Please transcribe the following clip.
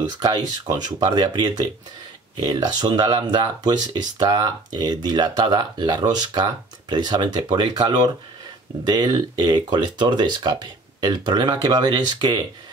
Conduzcáis con su par de apriete la sonda lambda, pues está dilatada la rosca precisamente por el calor del colector de escape. El problema que va a haber es que